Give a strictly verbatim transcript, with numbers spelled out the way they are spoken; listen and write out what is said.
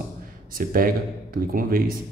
Você pega, clica uma vez.